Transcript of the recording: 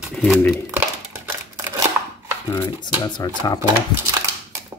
Handy. All right, so that's our top off.